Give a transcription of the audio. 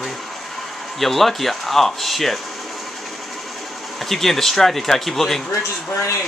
You're lucky. Oh, shit. I keep getting distracted because I keep looking. The bridge is burning.